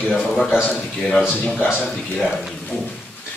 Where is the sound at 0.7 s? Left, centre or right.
Centre.